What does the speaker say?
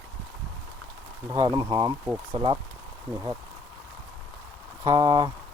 มะพร้าวน้ำหอมปลูกสลับนี่ครับ คา